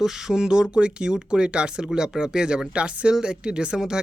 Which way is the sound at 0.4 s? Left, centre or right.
Right.